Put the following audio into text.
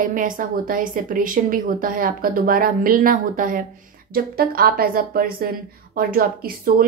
में ऐसा होता है, सेपरेशन भी होता है, आपका दोबारा मिलना होता है। जब तक आप as a person और जो आपकी सोल।